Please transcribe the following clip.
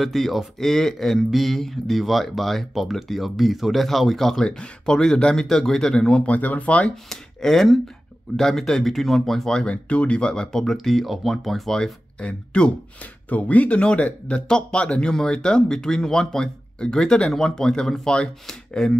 Probability of A and B divided by probability of B. So that's how we calculate. Probably the diameter greater than 1.75 and diameter is between 1.5 and 2 divided by probability of 1.5 and 2. So we need to know that the top part, the numerator, between greater than 1.75 and